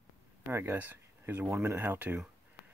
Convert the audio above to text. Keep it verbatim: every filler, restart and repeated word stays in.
Alright guys, here's a one minute how-to.